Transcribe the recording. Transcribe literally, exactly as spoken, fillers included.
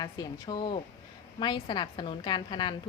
เสี่ยงโชค ไม่สนับสนุนการพนัน